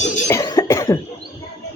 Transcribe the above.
(no speech)